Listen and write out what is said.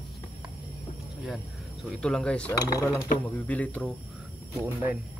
So yan. So ito lang guys, mura lang to, mabibili through to online.